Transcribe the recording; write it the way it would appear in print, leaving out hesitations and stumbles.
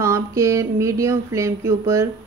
ढाँप के medium flame के ऊपर।